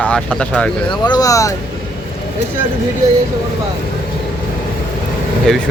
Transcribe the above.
27,000 করে। বড় ভাই, এসো একটু ভিডিও, এসো বড় ভাই। হেভি।